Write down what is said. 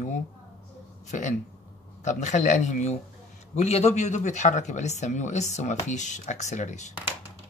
Mu في N. طب نخلي انهي mu؟ بيقول يا دوب يا دوب يتحرك، يبقى لسه mu s ومفيش acceleration.